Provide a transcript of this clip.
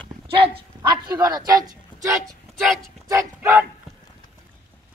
Change. Action corner. Change. Change. Change. Change. Run.